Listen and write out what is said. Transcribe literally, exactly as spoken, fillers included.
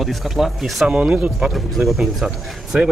Води з котла і з самого низу патрубок злива конденсату. Це.